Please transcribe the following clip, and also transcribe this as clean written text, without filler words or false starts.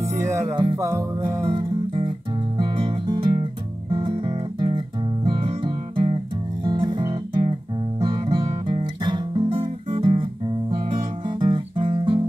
Sierra Faura.